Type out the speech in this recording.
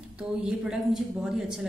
तो ये प्रोडक्ट मुझे बहुत ही अच्छा लगा।